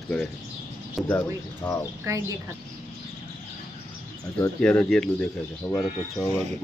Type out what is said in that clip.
કરે છે. અંધારું છે હાવ. કઈ દેખા. આ તો અત્યારે જ એટલું દેખાય છે, સવારે તો 6 વાગે.